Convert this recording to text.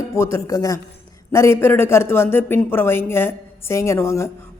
பூத்துருக்குங்க. நிறைய பேரோட கருத்து வந்து பின்புறம் வைங்க செய்யுங்கன்னுவாங்க.